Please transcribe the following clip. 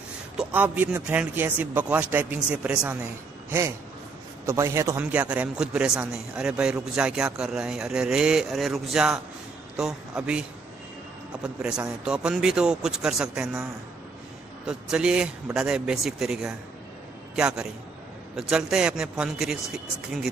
तो आप भी अपने फ्रेंड की ऐसी बकवास टाइपिंग से परेशान है तो भाई है तो हम क्या करें, हम खुद परेशान हैं। अरे भाई रुक जा, क्या कर रहे हैं, अरे रे अरे रुक जा। तो अभी अपन परेशान हैं तो अपन भी तो कुछ कर सकते हैं ना। तो चलिए बताते हैं बेसिक तरीका क्या करें। तो चलते हैं अपने फ़ोन की स्क्रीन की।